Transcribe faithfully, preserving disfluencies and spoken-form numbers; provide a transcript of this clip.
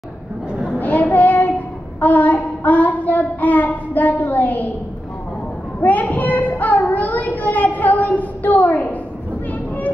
Grandparents are awesome at snuggling. Grandparents are really good at telling stories. Grandparents